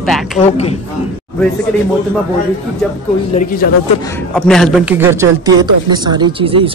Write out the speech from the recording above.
Back. Okay. Basically मोहतरमा बोल रही थी जब कोई लड़की ज़्यादातर अपने हस्बैंड के घर चलती है तो अपनी सारी चीज़ें।